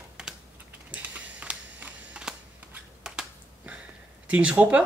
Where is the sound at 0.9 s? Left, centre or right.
Centre.